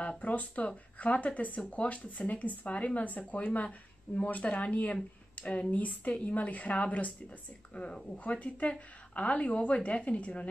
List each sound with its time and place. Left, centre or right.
0.2 s speech: left
7.7 s speech: centre